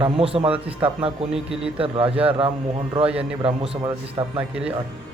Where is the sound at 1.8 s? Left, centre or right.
Right.